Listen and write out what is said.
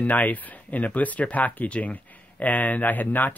Knife in a blister packaging, and I had not